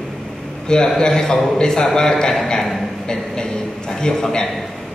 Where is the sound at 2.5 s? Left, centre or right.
Centre.